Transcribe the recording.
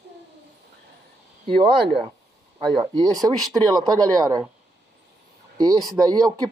E olha, aí ó, e esse é o estrela, tá, galera? Esse daí é o que